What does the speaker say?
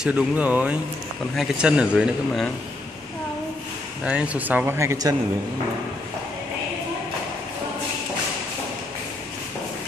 Chưa đúng rồi, còn hai cái chân ở dưới nữa cơ mà. Đây, số 6 có hai cái chân ở dưới nữa mà.